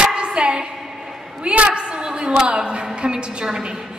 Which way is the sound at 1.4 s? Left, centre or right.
Right.